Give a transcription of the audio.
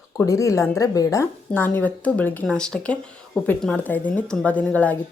ಕುಡೀರಿ, ಇಲ್ಲಾಂದರೆ ಬೇಡ. ನಾನಿವತ್ತು ಬೆಳಗ್ಗೆ ನಾಷ್ಟಕ್ಕೆ ಉಪ್ಪಿಟ್ಟು ಮಾಡ್ತಾಯಿದ್ದೀನಿ. ತುಂಬ ದಿನಗಳಾಗಿತ್ತು.